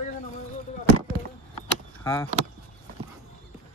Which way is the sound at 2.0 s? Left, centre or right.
Centre.